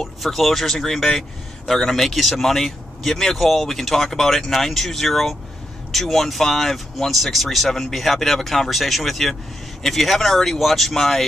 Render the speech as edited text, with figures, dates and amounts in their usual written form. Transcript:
Foreclosures in Green Bay that are going to make you some money, give me a call. We can talk about it. 920-215-1637. Be happy to have a conversation with you. If you haven't already watched my